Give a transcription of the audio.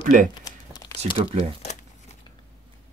Plaît. S'il te plaît.